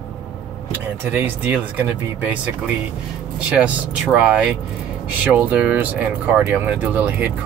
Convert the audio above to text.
And today's deal is going to be basically chest, tri, shoulders, and cardio. I'm going to do a little HIIT.